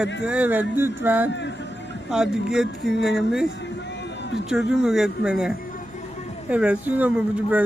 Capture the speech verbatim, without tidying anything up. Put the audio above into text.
Evet, evet lütfen artık yetkililerimiz bir çözüm üretmeli. Evet, Sinop'umuzu böyle.